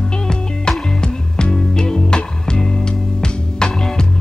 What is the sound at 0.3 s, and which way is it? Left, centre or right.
Music, centre.